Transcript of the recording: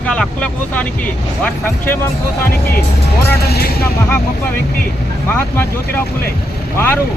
హక్కుల కోసానికి, వారి సంక్షేమం కోసానికి పోరాటం చేసిన మహా గొప్ప వ్యక్తి మహాత్మా జ్యోతిరావు పూలే. వారు.